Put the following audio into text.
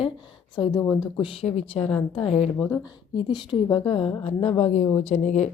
So ಇದು ಒಂದು ಖುಷಿಯ ವಿಚಾರ ಅಂತ ಹೇಳ್ಬೋದು. ಇದಿಷ್ಟು ಇವಾಗ ಅನ್ನಭಾಗ್ಯ ಯೋಜನೆಗೆ.